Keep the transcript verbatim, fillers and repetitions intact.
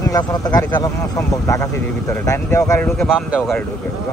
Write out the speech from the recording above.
Glass ছাড়া তো গাড়ি চালানো সম্ভব ঢাকা সিটির ভিতরে, ডাইন দেওয়া গাড়ি ঢুকে, বাম দেওয়া গাড়ি ঢুকে।